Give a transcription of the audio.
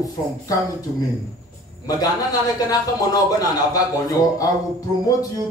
From coming to me. Mègana naneke naxe mɔ na wò bena nàva gbɔnye o. For I will promote you.